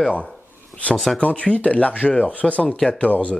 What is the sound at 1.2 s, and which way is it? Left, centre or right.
Speech, left.